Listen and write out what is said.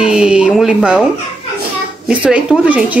um limão. Misturei tudo, gente.